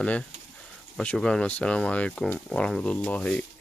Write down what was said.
وشكرا والسلام عليكم ورحمة الله.